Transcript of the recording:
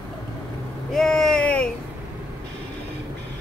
Yay!